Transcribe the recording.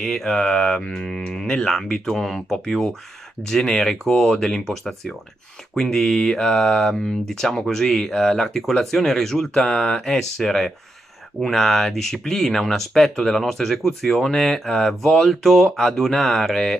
Nell'ambito un po' più generico dell'impostazione. Quindi, diciamo così, l'articolazione risulta essere una disciplina, un aspetto della nostra esecuzione volto a donare